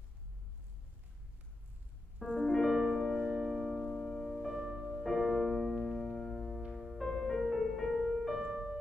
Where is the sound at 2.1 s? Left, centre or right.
Centre.